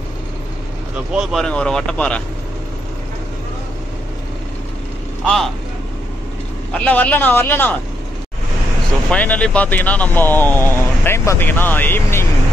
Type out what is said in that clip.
அதை போது பாருங்க ஒரு வட்டப்பாறை. ஆ வரல வரலண்ணா வரலண்ணா. ஸோ ஃபைனலி பார்த்தீங்கன்னா நம்ம டைம் பார்த்தீங்கன்னா ஈவினிங்.